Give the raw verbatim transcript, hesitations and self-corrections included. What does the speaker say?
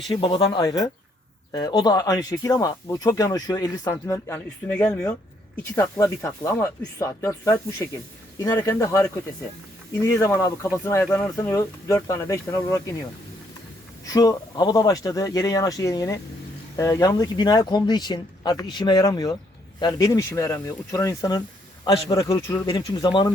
Babadan ayrı. Ee, o da aynı şekil ama bu çok yanaşıyor, elli santimden yani üstüne gelmiyor. İki takla bir takla ama üç saat dört saat bu şekil. İnerken de harika ötesi. İndiği zaman abi kafasını ayaklarının arasına dört tane beş tane olarak iniyor. Şu havada başladı, yere yanaştı yeni yeni. Ee, yanımdaki binaya konduğu için artık işime yaramıyor. Yani benim işime yaramıyor. Uçuran insanın aç bırakır uçurur. Benim çünkü zamanım